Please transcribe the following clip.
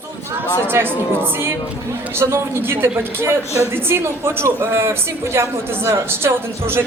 Всечесні отці, шановні діти, батьки, традиційно хочу всім подякувати за ще один прожитий.